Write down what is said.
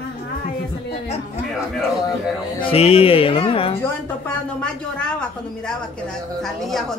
Ajá, ella salía de mamá. Mira, mira los videos. Sí, ella lo mira. Yo en Topada nomás lloraba cuando miraba que salía.